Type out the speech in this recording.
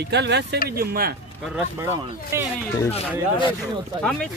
कल वैसे भी जुम्मा है। कल रश बड़ा होना। नहीं, हम।